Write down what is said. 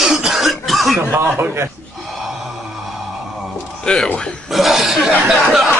Oh, okay. Ew.